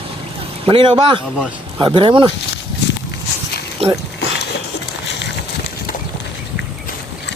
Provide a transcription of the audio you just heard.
Malinaw ba? Oh, boss. Ah, biray mo na. Ay.